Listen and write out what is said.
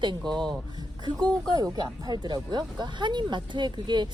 된 거 그거가 여기 안 팔더라고요. 그러니까 한인마트에 그게.